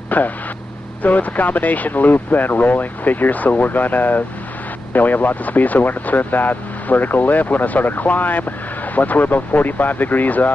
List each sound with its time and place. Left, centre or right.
0.1 s speech: left